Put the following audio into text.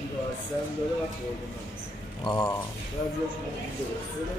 سم داره و خورده هست. آه. بعضیاش.